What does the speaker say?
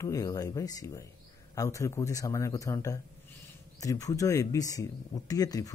To AY by CY। ଆଉ ଥରେ କହୁଛି ସାମାନ୍ୟ କଥନଟା, ତ୍ରିଭୁଜ ABC ଗୋଟିଏ ତ୍ରିଭୁଜ।